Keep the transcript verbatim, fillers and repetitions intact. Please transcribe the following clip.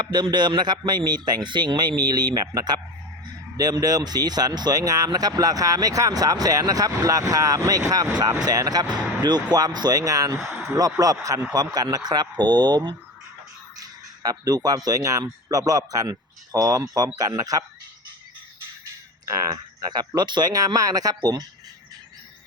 เดิมๆนะครับ ไม่มีแต่งซิ่งไม่มี remap นะครับ เดิมๆสีสันสวยงามนะครับ ราคาไม่ข้าม สามแสนนะครับ ราคาไม่ข้าม สามแสนนะครับ ดูความสวยงามรอบๆคันพร้อมกันนะครับผม ครับดูความสวยงามรอบๆคันพร้อมพร้อมกันนะครับ อ่านะครับรถสวยงามมากนะครับผม